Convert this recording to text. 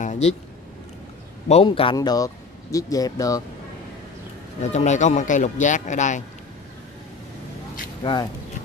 Vít bốn cạnh được, vít dẹp được. Rồi trong đây có một cây lục giác ở đây. Rồi.